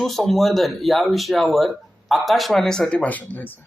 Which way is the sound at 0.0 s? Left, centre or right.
Centre.